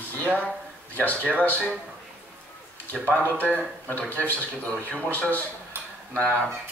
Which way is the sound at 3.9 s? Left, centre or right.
Left.